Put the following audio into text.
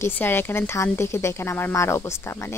গেছি। আর এখানে ধান দেখে দেখেন আমার মার অবস্থা, মানে।